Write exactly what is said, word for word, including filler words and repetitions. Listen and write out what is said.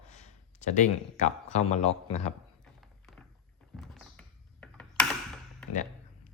จะเด้งกลับเข้ามาล็อกนะครับ เนี่ย